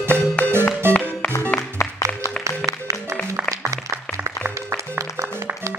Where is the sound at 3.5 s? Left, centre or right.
Right.